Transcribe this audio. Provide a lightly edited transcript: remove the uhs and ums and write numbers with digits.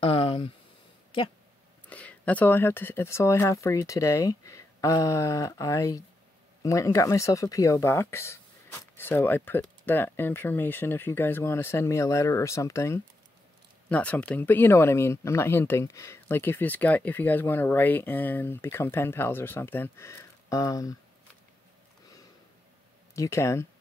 Yeah. That's all I have for you today. I went and got myself a P.O. box. So I put that information if you guys want to send me a letter or something. Not something, but you know what I mean. I'm not hinting. Like if you guys want to write and become pen pals or something, you can.